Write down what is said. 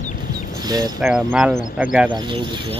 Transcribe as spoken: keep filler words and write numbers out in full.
એટલે માલના તગારા ને એવું બધું.